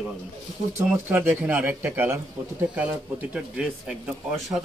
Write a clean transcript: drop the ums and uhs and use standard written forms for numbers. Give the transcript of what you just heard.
পারবেন। খুব চমৎকার দেখেন আর একটা কালার, প্রতিটা কালার প্রতিটা ড্রেস একদম অসাধারণ।